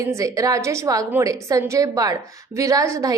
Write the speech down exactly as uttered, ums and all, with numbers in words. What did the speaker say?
Rajesh Waghmode, Sanjay Bad, Viraj धाई.